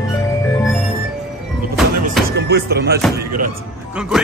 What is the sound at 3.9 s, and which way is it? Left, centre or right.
Speech, centre.